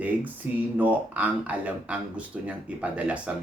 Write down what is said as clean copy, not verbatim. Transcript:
Sino ang alam ang gusto niyang ipadala sa